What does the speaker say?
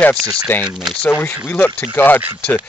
Have sustained me. So we look to God to